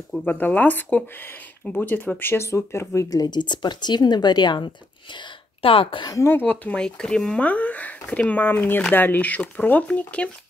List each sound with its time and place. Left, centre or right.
0.3 s speech: left
3.2 s speech: left
6.2 s speech: left